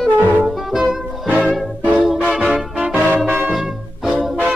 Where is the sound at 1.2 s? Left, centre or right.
Right.